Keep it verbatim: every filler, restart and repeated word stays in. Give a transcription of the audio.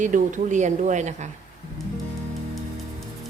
ที่ดูทุเรียนด้วยนะคะ